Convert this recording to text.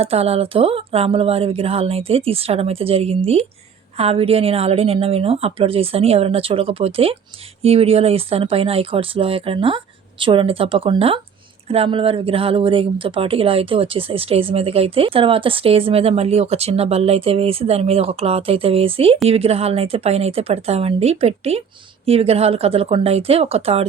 తాళాలతో రాముల వారి విగ్రహాలను అయితే తీసుకురావడం అయితే జరిగింది. ఆ వీడియో నేను ఆల్రెడీ నిన్న నేను అప్లోడ్ చేశాను. ఎవరన్నా చూడకపోతే ఈ వీడియోలో ఇస్తాను, పైన ఐకార్డ్స్లో ఎక్కడన్నా చూడండి తప్పకుండా. రాముల వారి విగ్రహాలు ఊరేగింపుతో పాటు ఇలా అయితే వచ్చేసాయి స్టేజ్ మీదకి అయితే. తర్వాత స్టేజ్ మీద మళ్ళీ ఒక చిన్న బల్ల అయితే వేసి దాని మీద ఒక క్లాత్ అయితే వేసి ఈ విగ్రహాలను అయితే పైన అయితే పెడతామండి. పెట్టి ఈ విగ్రహాలు కదలకుండా అయితే ఒక తాడు.